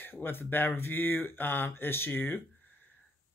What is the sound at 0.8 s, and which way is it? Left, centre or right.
Speech, left.